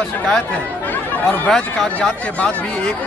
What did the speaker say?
शिकायत है और वैध कागजात के बाद भी एक।